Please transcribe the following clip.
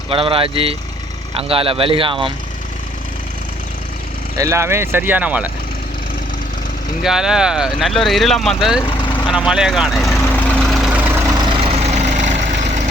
வடமராட்சி, அங்கால வலிகாமம் எல்லாமே சரியான மழை. இங்கால நல்ல ஒரு இருளம் வந்தது, ஆனால் மழையை காண இல்லை.